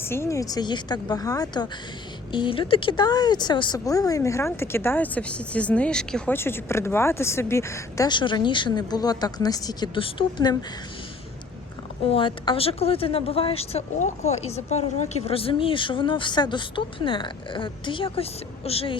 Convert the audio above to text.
Знецінюються, їх так багато. І люди кидаються, особливо іммігранти кидаються всі ці знижки, хочуть придбати собі те, що раніше не було так настільки доступним. От. А вже коли ти набиваєш це око і за пару років розумієш, що воно все доступне, ти якось вже і